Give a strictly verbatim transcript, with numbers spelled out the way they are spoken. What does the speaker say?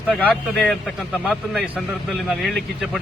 ಆಗ್ತದೆ ಅಂತಕ್ಕಂಥ ಮಾತನ್ನ ಈ ಸಂದರ್ಭದಲ್ಲಿ ನಾನು ಹೇಳಲಿಕ್ಕೆ ಇಚ್ಛೆ.